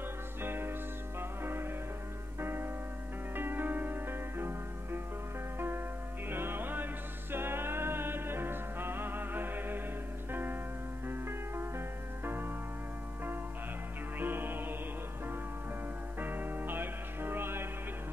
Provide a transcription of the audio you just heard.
Inspired. Now I'm sad and tired. After all, I've tried for